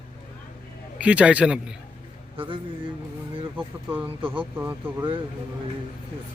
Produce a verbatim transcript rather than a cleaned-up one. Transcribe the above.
কি চাইছেন আপনি? যাতে নিরপেক্ষ তদন্ত হোক, তদন্ত করে। উম, এই।